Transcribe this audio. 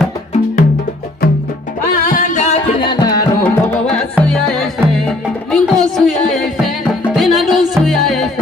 An da tɛna la mɔgɔ wa suya ye fɛ, ni ko suya ye fɛ, tɛna don suya ye.